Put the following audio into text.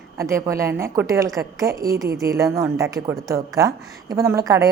അതേപോലെ തന്നെ കുട്ടികൾക്കൊക്കെ ഈ രീതിയിലൊന്ന് ഉണ്ടാക്കി കൊടുത്തു വെക്കുക. ഇപ്പോൾ നമ്മൾ കടയിൽ